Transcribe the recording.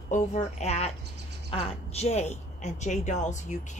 Over at J and J Dolls UK.